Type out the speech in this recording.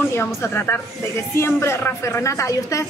Y vamos a tratar de que siempre Rafa y Renata y ustedes.